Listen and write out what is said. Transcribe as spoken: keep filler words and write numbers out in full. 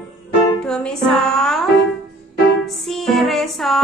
Do mi sol, si re sol.